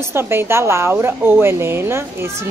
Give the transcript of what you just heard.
Também da Laura ou Helena, esse.